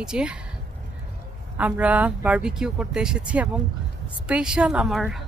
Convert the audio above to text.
এই যে আমরা বারবিকিউ করতে এসেছি এবং স্পেশাল আমার